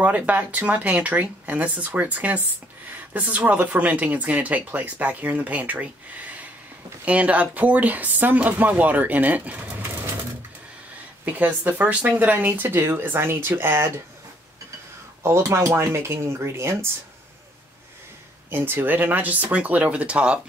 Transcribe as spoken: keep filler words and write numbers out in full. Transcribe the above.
Brought it back to my pantry, and this is where it's gonna, this is where all the fermenting is gonna take place, back here in the pantry. And I've poured some of my water in it because the first thing that I need to do is I need to add all of my winemaking ingredients into it, and I just sprinkle it over the top.